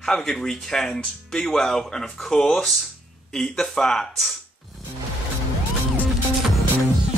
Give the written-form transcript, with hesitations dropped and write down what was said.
Have a good weekend, be well, and of course, eat the fat.